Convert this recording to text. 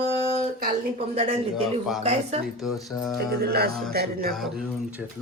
કાલની પમદાડાની લીધેલી હુકાય છે. લીધો છે. તે કીધું લા સુધારી નાખો. સુધાર્યું.